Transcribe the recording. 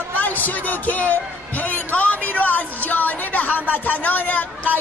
اول شده که پیغامی رو از جانب هموطنان.